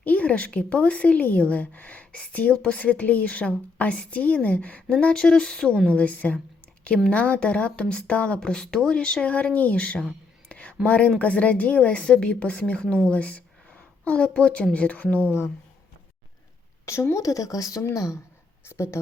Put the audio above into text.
Іграшки повеселіли, стіл посвітлішав, а стіни неначе розсунулися. Кімната раптом стала просторіша й гарніша. Маринка зраділа й собі посміхнулась, але потім зітхнула. Чому ти така сумна? Спитав.